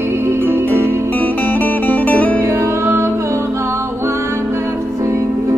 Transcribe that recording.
You're gonna wind up singing.